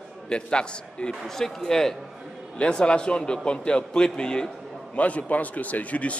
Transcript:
Des taxes. Et pour ce qui est l'installation de compteurs prépayés, moi je pense que c'est judicieux.